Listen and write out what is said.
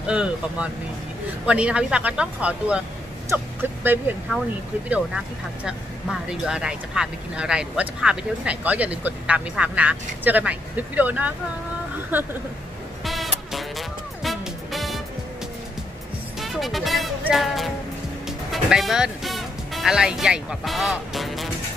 เออ ประมาณนี้ วันนี้นะคะพี่พักก็ต้องขอตัวจบคลิปไปเพียงเท่านี้คลิปวิดีโอหน้าพี่พักจะมารีวิวอะไรจะพาไปกินอะไร หรือว่าจะพาไปเที่ยวที่ไหนก็อย่าลืมกดติดตามพี่พักนะ เจอกันใหม่คลิปวิดีโอหน้าค่ะ สวยจัง ไบเบิล อะไรใหญ่กว่าป้าอ้อ